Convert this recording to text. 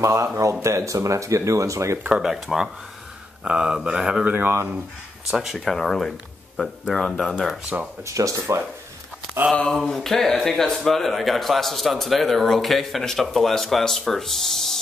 All out and they're all dead, so I'm gonna have to get new ones when I get the car back tomorrow. But I have everything on. It's actually kind of early, but they're on down there, so it's justified. Okay, I think that's about it. I got classes done today. They were okay. Finished up the last class for